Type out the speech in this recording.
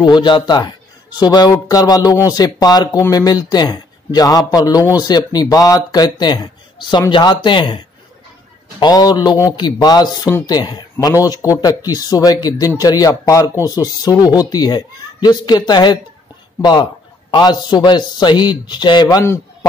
हो जाता है। सुबह उठकर वह लोगों से पार्कों में मिलते हैं, जहां पर लोगों से अपनी बात कहते हैं, समझाते हैं और लोगों की बात सुनते हैं। मनोज कोटक की सुबह की दिनचर्या पार्कों से शुरू होती है, जिसके तहत वह आज सुबह शहीद जयवंत।